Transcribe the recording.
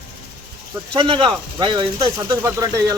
స్వచ్ఛందంగా ఎంత సంతోషపడుతున్నారంటే.